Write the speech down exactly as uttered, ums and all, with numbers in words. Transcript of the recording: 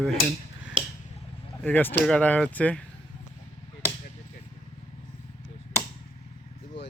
দেখেন, এই গাছটিও কাটা হচ্ছে।